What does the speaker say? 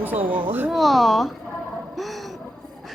무서워. 우와.